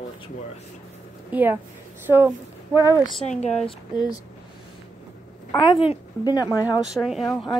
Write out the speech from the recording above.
It's worth. Yeah. So what I was saying, guys, is I haven't been at my house right now.